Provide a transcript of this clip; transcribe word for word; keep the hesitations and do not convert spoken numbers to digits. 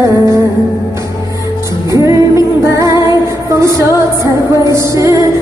终于明白，放手才会是。